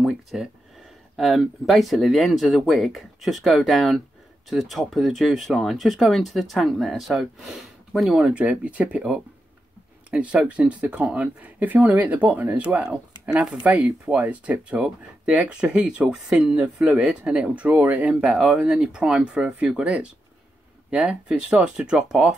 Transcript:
Wicked it. Basically, the ends of the wick just go down to the top of the juice line. Just go into the tank there. So when you want to drip, you tip it up and it soaks into the cotton. If you want to hit the button as well and have a vape while it's tipped up, the extra heat will thin the fluid and it'll draw it in better, and then you prime for a few good hits. Yeah, if it starts to drop off,